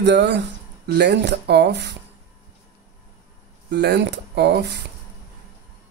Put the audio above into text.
The length of